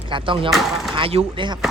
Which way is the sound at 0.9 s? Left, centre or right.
Centre.